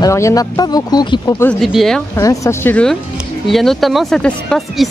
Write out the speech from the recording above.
Alors il n'y en a pas beaucoup qui proposent des bières, hein, sachez-le. Il y a notamment cet espace ici.